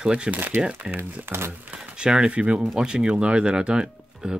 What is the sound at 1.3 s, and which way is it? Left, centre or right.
Speech, right.